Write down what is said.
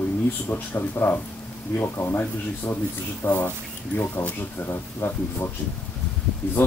Koji nisu dočekali pravdu, bilo kao najbliži srodnici žrtava, bilo kao žrtve ratnih zločina. Iz